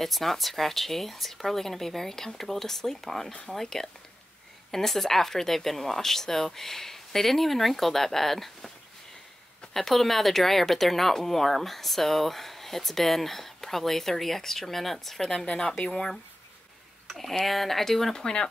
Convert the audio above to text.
It's not scratchy. It's probably going to be very comfortable to sleep on. I like it. And this is after they've been washed, so they didn't even wrinkle that bad. I pulled them out of the dryer, but they're not warm, so it's been probably 30 extra minutes for them to not be warm. And I do want to point out